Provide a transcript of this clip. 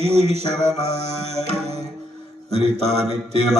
शरण. करिता नित्य.